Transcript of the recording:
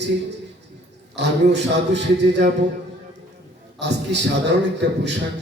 আমিও সাধু সেজে যাব। আজকে সাধারণ একটা পোশাক।